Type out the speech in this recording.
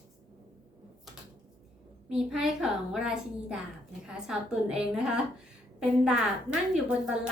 มีไพ่ของราชินีดาบนะคะ ชาวตุลเองนะคะ เป็นดาบนั่งอยู่บนบัล